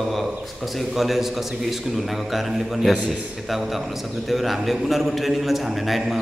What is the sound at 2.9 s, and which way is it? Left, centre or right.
Speech, right.